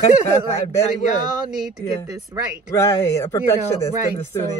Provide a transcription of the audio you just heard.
Like, I bet he would. Y'all need to get this right. Right. A perfectionist in the studio.